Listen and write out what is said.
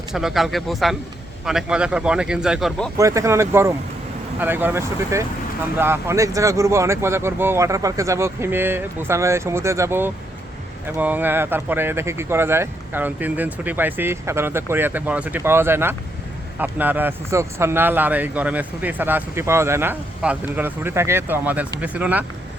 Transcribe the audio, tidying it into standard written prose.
চলো কালকে বুসান, অনেক মজা করবো, অনেক এনজয় করবো। কোরিয়াতে এখন অনেক গরম, আর এই গরমের ছুটিতে আমরা অনেক জায়গা ঘুরবো, অনেক মজা করবো। ওয়াটার পার্কে যাবো, খিমে বুসানে সমুদ্রে যাব এবং তারপরে দেখে কি করা যায়, কারণ 3 দিন ছুটি পাইছি। সাধারণত কোরিয়াতে বড় ছুটি পাওয়া যায় না, আপনার সুচক সন্ন্যাল আর এই গরমের ছুটি ছাড়া ছুটি পাওয়া যায় না। 5 দিন করে ছুটি থাকে, তো আমাদের ছুটি ছিল না।